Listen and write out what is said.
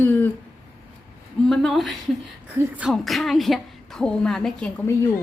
มันไม่คือสองข้างเนี้ยโทรมาแม่เกียงก็ไม่อยู่